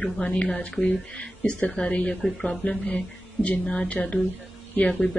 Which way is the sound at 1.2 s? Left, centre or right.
Left.